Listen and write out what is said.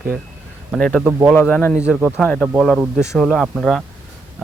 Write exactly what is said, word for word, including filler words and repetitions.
মানে এটা তো বলা যায় না নিজের কথা, এটা বলার উদ্দেশ্য হলো আপনারা।